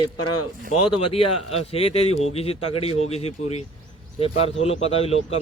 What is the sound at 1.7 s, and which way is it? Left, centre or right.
Speech, left.